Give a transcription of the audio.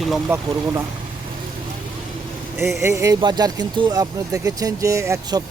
লম্বা করব না। এই বাজার কিন্তু আপনারা দেখেছেন যে এক সপ্তাহ।